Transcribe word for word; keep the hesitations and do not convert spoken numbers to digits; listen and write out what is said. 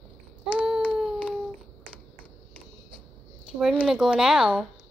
Uh, okay, where am I gonna go now?